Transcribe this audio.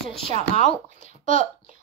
To shout out. But